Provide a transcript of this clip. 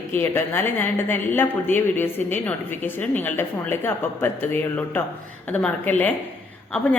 കേട്ടോ. എന്നാലേ ഞാൻ ഇടുന്ന എല്ലാ പുതിയ വീഡിയോസിന്റെയും നോട്ടിഫിക്കേഷനും നിങ്ങളുടെ ഫോണിലേക്ക് അപ്പം എത്തുകയുള്ളൂ കേട്ടോ. അത് മറക്കല്ലേ. അപ്പോൾ.